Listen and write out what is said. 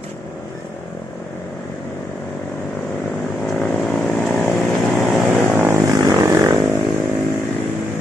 (no speech)